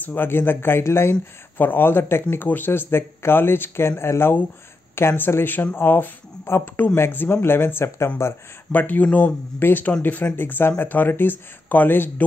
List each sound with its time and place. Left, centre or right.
0.0 s speech: left
8.7 s speech: left